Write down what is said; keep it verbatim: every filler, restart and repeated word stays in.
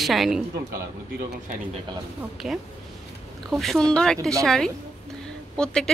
Shining, two tone colour, মানে দুই রকম শাইনিং দেয় কালার। ওকে, খুব সুন্দর একটা শাড়ি, প্রত্যেকটা।